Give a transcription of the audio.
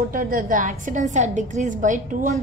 Reported that the accidents had decreased by 200.